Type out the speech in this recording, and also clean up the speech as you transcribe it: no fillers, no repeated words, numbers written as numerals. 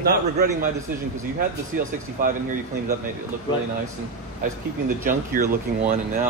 Not regretting my decision because you had the CL65 in here, you cleaned it up, made it look really nice, and I was keeping the junkier looking one, and now